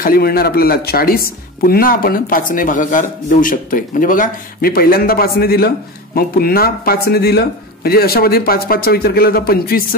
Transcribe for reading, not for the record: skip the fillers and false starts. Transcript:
खाली मिळणार आपल्याला 40. पुन्हा आपण 5ने भागाकार देऊ शकतोय. म्हणजे बघा, मी पहिल्यांदा 5ने दिलं, मग पुन्हा 5ने दिलं, म्हणजे अशा पद्धतीने 5 5चा विचार केला तर 25.